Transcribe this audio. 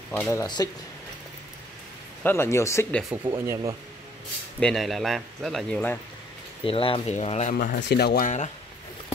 Còn đây là xích, rất là nhiều xích để phục vụ anh em luôn. Bên này là lam, rất là nhiều lam. Thì lam thì lam Shindaiwa đó.